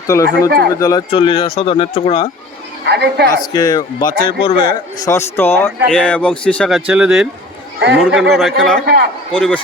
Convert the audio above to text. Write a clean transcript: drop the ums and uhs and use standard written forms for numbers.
হোসেন উচ্চ বিদ্যালয় 40 সদর নেত্রকোনা। আজকে বাছাই পর্বে ষষ্ঠ এ এবং সি শাখার ছেলেদের মুরগের লড়াই খেলা পরিবেশন।